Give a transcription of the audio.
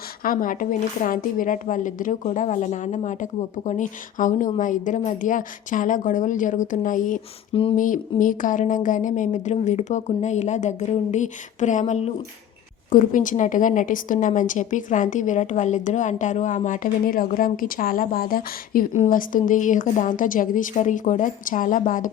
ఆ మాట విని క్రాంతి, విరాట్ వాళ్ళిద్దరూ కూడా వాళ్ళ నాన్న మాటకు ఒప్పుకొని, అవును మా ఇద్దరి మధ్య చాలా గొడవలు జరుగుతున్నాయి, మీ మీ కారణంగానే మేమిద్దరం విడిపోకుండా ఇలా దగ్గర ఉండి ప్రేమలు కురిపించినట్టుగా నటిస్తున్నామని చెప్పి క్రాంతి, విరాట్ వాళ్ళిద్దరూ అంటారు. ఆ మాట విని రఘురామ్కి చాలా బాధ వస్తుంది. ఇక దాంతో జగదీశ్వరి కూడా చాలా బాధ.